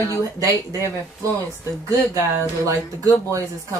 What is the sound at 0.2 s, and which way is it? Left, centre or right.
Speech, right.